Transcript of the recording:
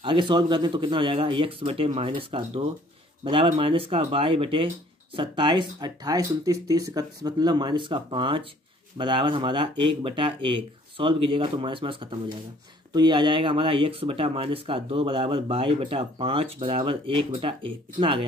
आगे सॉल्व करते हैं तो कितना हो जाएगा, एक्स बटे माइनस का 2 बराबर माइनस का बाई बटे 27 28 29 30 31 मतलब माइनस का 5 बराबर हमारा 1/1। सॉल्व कीजिएगा तो माइनस माइनस खत्म हो जाएगा, तो ये आ जाएगा हमारा एक्स बटा माइनस का 2 बराबर बाई बटा 5 बराबर 1/1, इतना आ गया।